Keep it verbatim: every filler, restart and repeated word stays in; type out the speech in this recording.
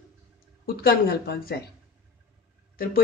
उदकान घालपाक जाय. तर.